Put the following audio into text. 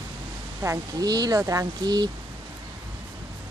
Tranquilo, tranqui.